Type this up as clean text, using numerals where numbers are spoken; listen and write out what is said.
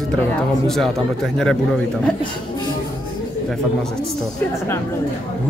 Zítra do toho muzea, tam do té hnědé budovy tam. To je fakt mazec to.